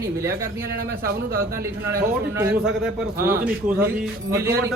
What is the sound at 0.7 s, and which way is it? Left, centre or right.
Speech, right.